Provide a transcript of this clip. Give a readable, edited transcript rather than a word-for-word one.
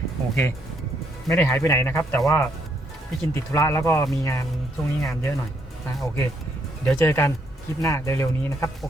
โอเค ไม่ได้หายไปไหนนะครับ แต่ว่า พี่ชินติดธุระแล้วก็มีงานช่วงนี้งานเยอะหน่อยนะโอเค เดี๋ยวเจอกันคลิปหน้าเร็วๆนี้นะครับโอ